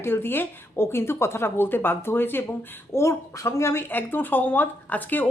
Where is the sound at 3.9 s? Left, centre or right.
Left.